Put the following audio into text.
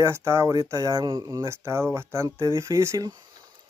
Ella está ahorita ya en un estado bastante difícil.